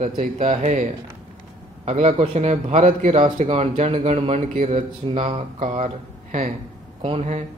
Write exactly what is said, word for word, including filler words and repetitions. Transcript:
रचयिता है। अगला क्वेश्चन है, भारत के राष्ट्रगान जन गण मन के रचनाकार हैं, कौन है?